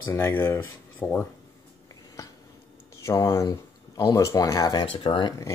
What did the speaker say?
To -4. It's drawing almost 1.5 amps of current.